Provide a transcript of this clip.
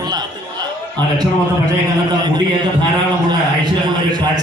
ആ ലക്ഷണമൊത്ത പഴയ കാലത്ത് മുടിയൊക്കെ ധാരാളമുള്ള ഐശ്വര്യമുള്ള ഒരു.